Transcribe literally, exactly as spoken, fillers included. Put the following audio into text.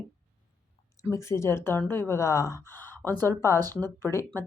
Mixie jar ತೊಗೊಂಡು ಇವಾಗ ಒಂದು ಸ್ವಲ್ಪ ಅರ್ಶಿನದ ಪುಡಿ ಮತ್ತು.